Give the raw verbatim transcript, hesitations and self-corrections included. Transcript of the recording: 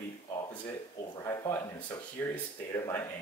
Opposite over hypotenuse. So here is theta, my angle.